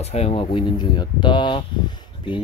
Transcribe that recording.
사용하고 있는 중이었다.